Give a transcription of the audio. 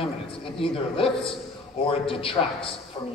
It either lifts or it detracts from